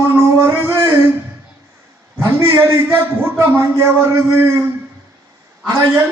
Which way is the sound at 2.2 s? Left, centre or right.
Right.